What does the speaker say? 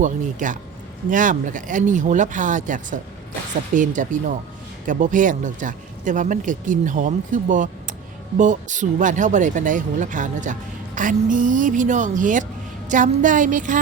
วกนี้ก็งาม แล้วก็อันนี้โหระพาจากสเปนจ้ะพี่น้อง ก็บ่แพงดอกจ้ะ แต่ว่ามันก็กลิ่นหอมคือบ่สู้บ้านเฮาบ่ได้ปานใด โหระพาเนาะจ้ะ อันนี้พี่น้องเห็ด จำได้ไหมคะ